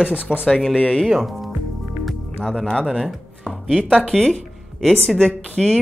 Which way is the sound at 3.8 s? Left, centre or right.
Left.